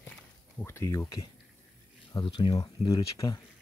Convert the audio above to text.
Ух ты, елки. А тут у него дырочка.